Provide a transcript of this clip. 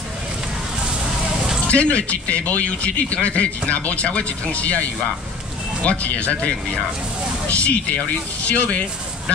煎落一块无油脂，你一定爱退钱，若无超过一汤匙仔油啊，我钱会使退予你哈。四块予你，小卖。